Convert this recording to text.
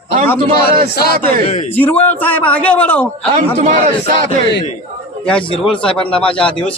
हम तुम्हारे साथ हैं. झिरवळ साहेब, आगे बढ़ो. हम तुम्हारे साथ हैं. या झिरवळ साहेबांना माझ्या आदिवासी.